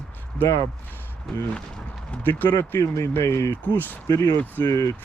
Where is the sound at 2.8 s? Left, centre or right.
Left.